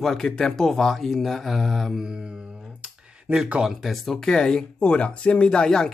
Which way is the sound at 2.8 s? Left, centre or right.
Centre.